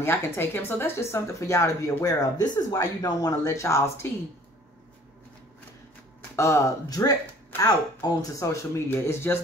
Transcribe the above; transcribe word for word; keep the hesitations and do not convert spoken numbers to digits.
I can take him. So that's just something for y'all to be aware of. This is why you don't want to let y'all's tea uh, drip out onto social media. It's just